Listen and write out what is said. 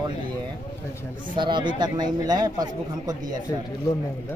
Loan लिए हैं। अच्छा। सर, अभी तक नहीं मिला है, पासबुक हमको दिया सर। ठीक, लोन नहीं मिला।